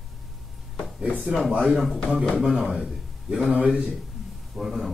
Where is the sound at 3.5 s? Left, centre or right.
Right.